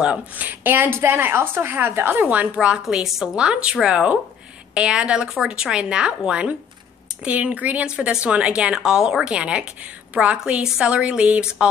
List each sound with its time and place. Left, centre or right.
0.3 s a woman's voice: right
2.5 s a woman's voice: centre
7.8 s a woman's voice: centre